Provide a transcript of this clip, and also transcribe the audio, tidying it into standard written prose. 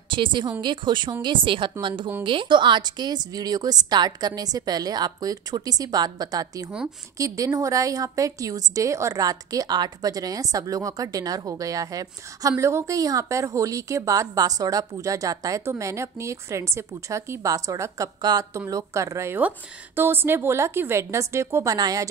अच्छे से होंगे, खुश होंगे, सेहतमंद होंगे। तो आज के इस वीडियो को स्टार्ट करने से पहले आपको एक छोटी सी बात बताती हूँ कि दिन हो रहा है यहाँ पे ट्यूसडे और रात के 8 बज रहे हैं। सब लोगों का डिनर हो गया है। हम लोगों के यहाँ पर होली के बाद बासौड़ा पूजा जाता है। तो मैंने अपनी एक फ्रेंड से पूछा कि बासौड़ा कब का तुम लोग कर रहे हो, तो उसने बोला कि वेडनेसडे को बनाया।